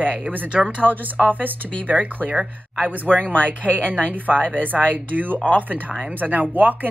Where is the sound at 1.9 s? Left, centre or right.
Centre.